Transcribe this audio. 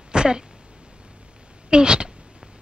సరే, మీ ఇష్టం.